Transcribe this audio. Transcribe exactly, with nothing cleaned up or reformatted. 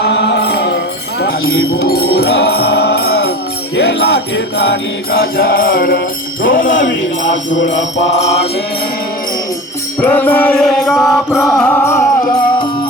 काशीपुरा केला कीर्तनी गजर, डोलविला शूळपाणी, प्रणय का प्रहार.